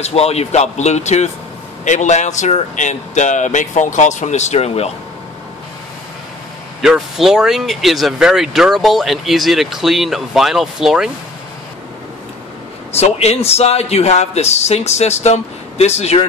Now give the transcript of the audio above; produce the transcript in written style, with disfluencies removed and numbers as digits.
As well, you've got Bluetooth, able to answer and make phone calls from the steering wheel. Your flooring is a very durable and easy to clean vinyl flooring. So inside you have the Sync system. This is your